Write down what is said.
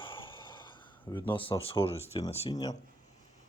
Відносно всхожості насіння.